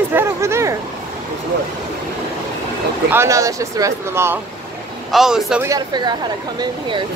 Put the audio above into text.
Is that over there? Oh no, that's just the rest of the mall. Oh, so we got to figure out how to come in here.